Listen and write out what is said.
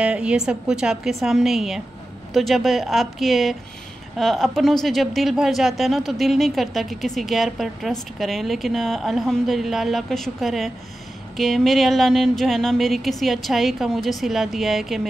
ये सब कुछ आपके सामने ही है। तो जब आपके अपनों से जब दिल भर जाता है ना, तो दिल नहीं करता कि किसी गैर पर ट्रस्ट करें। लेकिन अल्हम्दुलिल्लाह, अल्लाह का शुक्र है कि मेरे अल्लाह ने जो है ना मेरी किसी अच्छाई का मुझे सिला दिया है कि।